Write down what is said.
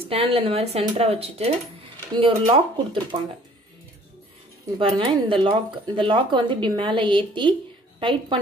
ஸ்டாண்டில் இந்த மாதிரி சென்டராக வச்சுட்டு இங்கே ஒரு லாக் கொடுத்துருப்பாங்க. இங்கே பாருங்கள், இந்த லாக்கை வந்து இப்படி மேலே ஏற்றி டைட்.